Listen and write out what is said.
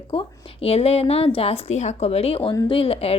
ಎಲೆನ ಜಾಸ್ತಿ ಹಾಕ್ಕೋಬೇಡಿ, ಒಂದು ಇಲ್ಲ ಎರಡು.